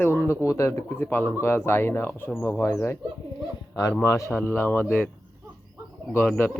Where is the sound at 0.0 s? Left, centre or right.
Left.